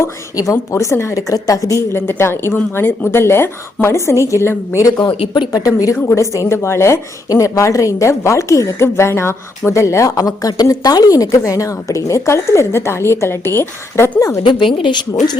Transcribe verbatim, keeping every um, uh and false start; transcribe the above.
இவன் புருஷனா இருக்கிற தகுதியை இழந்துட்டான். இவன் மனு முதல்ல மனுஷனே இல்லை மிருகம். இப்படிப்பட்ட மிருகம் கூட சேர்ந்து வாழ என்ன வாழ்ற இந்த வாழ்க்கை எனக்கு வேணாம். முதல்ல அவன் கட்டின தாலி எனக்கு வேணாம் அப்படின்னு கழுத்துல இருந்த தாலியை கழட்டி ரத்னா வந்து வெங்கடேஷ் மூஞ்சில.